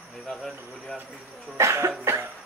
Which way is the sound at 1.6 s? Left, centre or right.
Right.